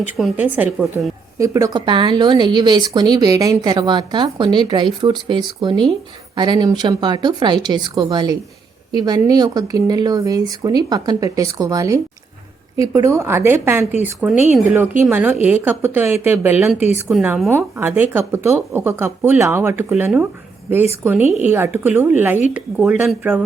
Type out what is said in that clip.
వేయించుకుంటే సరిపోతుంది. ఇప్పుడు ఒక ప్యాన్లో నెయ్యి వేసుకొని వేడైన తర్వాత కొన్ని డ్రై ఫ్రూట్స్ వేసుకొని అర నిమిషం పాటు ఫ్రై చేసుకోవాలి. ఇవన్నీ ఒక గిన్నెలో వేసుకుని పక్కన పెట్టేసుకోవాలి. ఇప్పుడు అదే ప్యాన్ తీసుకుని ఇందులోకి మనం ఏ కప్పుతో అయితే బెల్లం తీసుకున్నామో అదే కప్పుతో ఒక కప్పు లావు అటుకులను వేసుకొని ఈ అటుకులు light golden brown.